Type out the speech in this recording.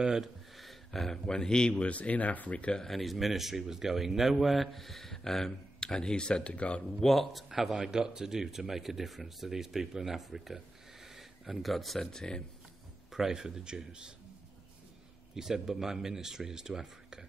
When he was in Africa and his ministry was going nowhere, and he said to God, "What have I got to do to make a difference to these people in Africa?" And God said to him, "Pray for the Jews." He said, "But my ministry is to Africa."